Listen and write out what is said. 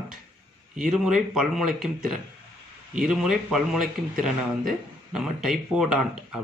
இருமுறை பல்முளைக்கும் திறன். இருமுறை பல்முளைக்கும் திறனை வந்து நம்ம டைப்போடான்ட்.